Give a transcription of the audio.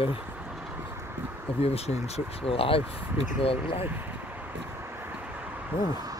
Have you ever seen such life before life? Oh.